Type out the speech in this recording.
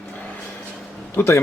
Tutaj.